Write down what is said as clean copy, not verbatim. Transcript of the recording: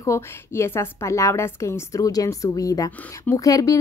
Y esas palabras que instruyen su vida. Mujer.